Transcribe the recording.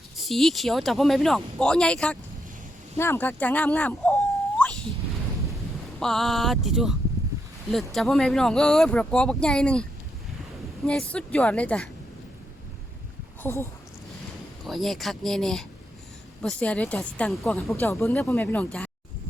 สีเขียวจ้ะพ่อแม่พี่น้องกอใหญ่คัก งามคักจ้ะงามงามโอ้ย ปาติจู เลิศจ้ะพ่อแม่พี่น้องเอ้ยประกอบบักใหญ่หนึ่ง ใหญ่สุดยอดเลยจ้ะ โอ้โห กอใหญ่คักใหญ่แน่ บ่เสียเดี๋ยวจ้ะสิตั้งกล้องให้พวกเจ้าเบิ่งเด้อพ่อแม่พี่น้องจ้า